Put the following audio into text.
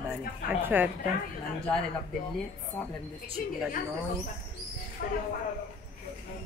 Bene. Certo. Mangiare la bellezza, prenderci cura di noi.